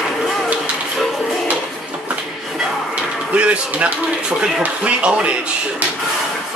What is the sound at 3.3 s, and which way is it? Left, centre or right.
A man's voice, right.